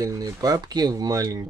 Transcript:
Отдельные папки в маленькие.